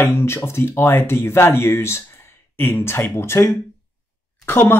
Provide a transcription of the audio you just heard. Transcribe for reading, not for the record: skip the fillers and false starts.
Range of the ID values in table 2, comma.